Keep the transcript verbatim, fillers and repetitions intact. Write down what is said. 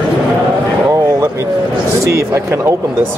Oh, let me see if I can open this.